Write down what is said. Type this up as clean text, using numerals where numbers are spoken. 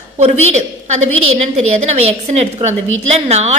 ஒரு வீடு, அந்த வீடு என்னன்னு தெரியாது, நம்ம எக்ஸ்ன்னு எடுத்துக்கிறோம். அந்த வீட்டில் 4